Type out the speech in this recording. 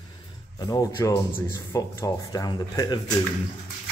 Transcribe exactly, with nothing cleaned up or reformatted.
And old Jones is fucked off down the pit of doom.